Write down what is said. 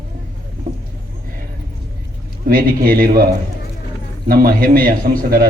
ವೇದಿಕೆಯಲ್ಲಿರುವ ನಮ್ಮ ಹೆಮ್ಮೆಯ ಸಂಸದರ.